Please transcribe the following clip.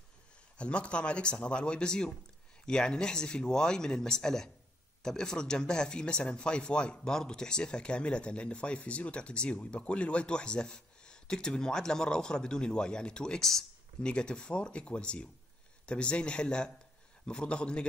المقطع مع ال x هنضع ال y ب zero، يعني نحذف ال y من المسألة. طب افرض جنبها في مثلا 5 y، برضه تحذفها كاملة، لأن 5 في 0 تعطيك 0، يبقى كل ال y تحذف. تكتب المعادلة مرة أخرى بدون ال y، يعني 2x negative 4 equal 0. طب إزاي نحلها؟ المفروض ناخد.